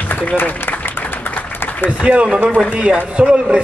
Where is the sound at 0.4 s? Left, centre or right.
Left.